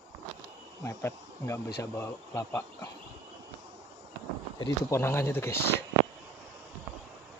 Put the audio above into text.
Mepet, nggak bisa bawa lapak. Jadi itu ponangannya tuh guys.